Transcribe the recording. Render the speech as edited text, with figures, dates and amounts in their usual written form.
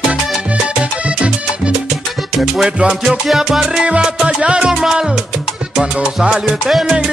De Puerto Antioquia para arriba hasta Yarumal, cuando salió este negrito.